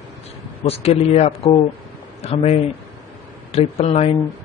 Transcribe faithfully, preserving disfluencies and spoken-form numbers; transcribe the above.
उसके लिए आपको हमें ट्रिपल नाइन।